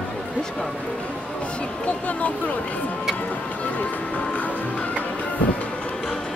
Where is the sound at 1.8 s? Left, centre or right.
Left.